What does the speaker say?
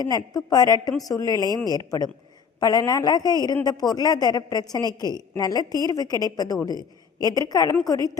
நட்பு பாராட்டும் சூழ்நிலையும் ஏற்படும். பல நாளாக இருந்த பொருளாதார பிரச்சனைக்கு நல்ல தீர்வு கிடைப்பதோடு எதிர்காலம் குறித்த